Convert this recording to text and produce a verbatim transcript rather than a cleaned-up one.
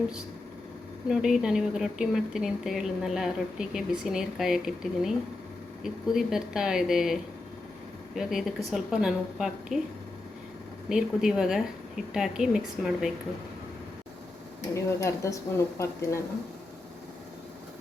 ನೋಡಿ, ನಾನಿವಾಗ ರೊಟ್ಟಿ ಮಾಡ್ತೀನಿ ಅಂತ ಹೇಳಿದ್ನಲ್ಲ, ರೊಟ್ಟಿಗೆ ಬಿಸಿ ನೀರು ಕಾಯೋಕೆ ಇಟ್ಟಿದ್ದೀನಿ. ಇದು ಕುದಿ ಬರ್ತಾ ಇದೆ. ಇವಾಗ ಇದಕ್ಕೆ ಸ್ವಲ್ಪ ನಾನು ಉಪ್ಪು ಹಾಕಿ ನೀರು ಕುದಿಯುವಾಗ ಹಿಟ್ಟು ಹಾಕಿ ಮಿಕ್ಸ್ ಮಾಡಬೇಕು. ನೋಡಿ, ಇವಾಗ ಅರ್ಧ ಸ್ಪೂನ್ ಉಪ್ಪು ಹಾಕ್ತೀನಿ ನಾನು.